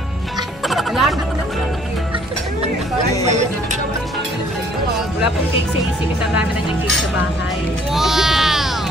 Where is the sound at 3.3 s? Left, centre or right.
Right.